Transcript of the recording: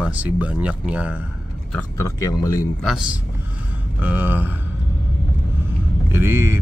Masih banyaknya truk-truk yang melintas. Jadi